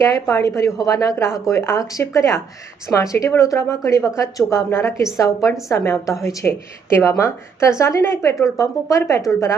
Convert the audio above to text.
જગ્યાએ પાણી ભર્યું હોવાના ગ્રાહકોએ આક્ષેપ કર્યા. સ્માર્ટ સિટી વડોદરામાં ઘણી વખત ચોંકાવનારા કિસ્સાઓ પણ સામે આવતા હોય છે. તેવામાં તરસાલીના એક પેટ્રોલ પંપ ઉપર પેટ્રોલ ભરાવવા.